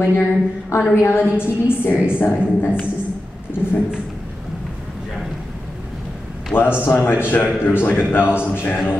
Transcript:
When you're on a reality TV series, so I think that's just the difference. Last time I checked, there's like 1,000 channels.